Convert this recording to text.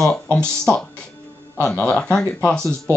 I'm stuck. I don't know, like, I can't get past this